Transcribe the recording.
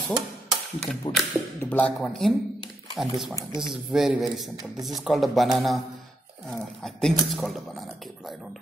So you can put the black one in and this one. This is very, very simple. This is called a banana. I think it's called a banana cable. I don't